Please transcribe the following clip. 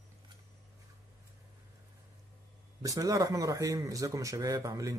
بسم الله الرحمن الرحيم. ازيكم يا شباب، عاملين؟